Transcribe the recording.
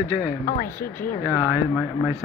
JM. Oh, I see JM. Yeah, my.